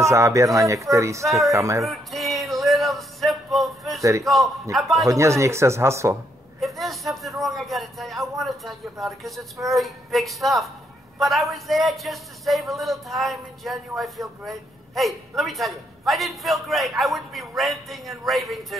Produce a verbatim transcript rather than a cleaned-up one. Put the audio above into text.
Záběr na některý z těch kamer, který, hodně z nich se zhaslo. If there's something wrong, I gotta tell you. I want to tell you about it because it's very big stuff. But I was there just to save a little time in January. I feel great. Hey, let me tell you, if I didn't feel great, I wouldn't be ranting and raving to